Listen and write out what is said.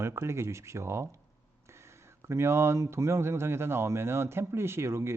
클릭해 주십시오. 그러면 도면 생성에서 나오면은 템플릿이 이런 게.